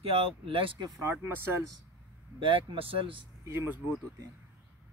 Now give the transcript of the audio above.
कि आप लेग्स के front muscles, back muscles ये मजबूत होते हैं।